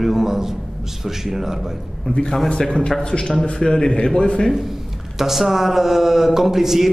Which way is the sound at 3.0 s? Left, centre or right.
Left.